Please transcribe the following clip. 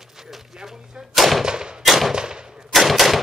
Okay. You have one you said?